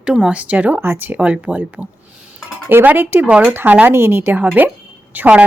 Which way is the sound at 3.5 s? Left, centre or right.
Right.